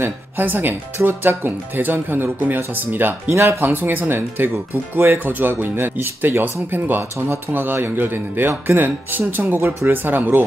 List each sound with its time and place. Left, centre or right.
0.0 s speech: right